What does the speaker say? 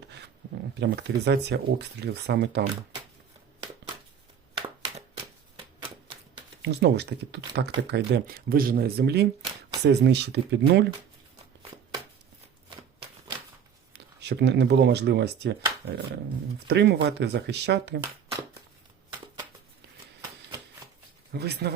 Прям активізація обстрілів саме там. Ну, знову ж таки, тут тактика йде вижженої землі, все знищити під нуль, щоб не було можливості втримувати, захищати. Висновок.